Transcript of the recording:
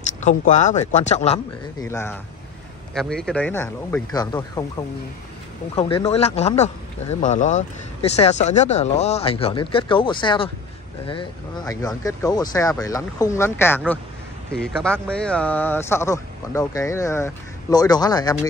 Không quá phải quan trọng lắm. Đấy, thì là em nghĩ cái đấy là nó cũng bình thường thôi, không đến nỗi nặng lắm đâu. Đấy, mà nó cái xe sợ nhất là nó ảnh hưởng đến kết cấu của xe thôi. Đấy, nó ảnh hưởng kết cấu của xe, phải lắn khung lắn càng thôi thì các bác mới sợ thôi. Còn đâu cái lỗi đó là em nghĩ.